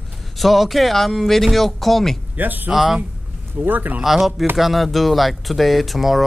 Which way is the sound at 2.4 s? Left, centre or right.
Right.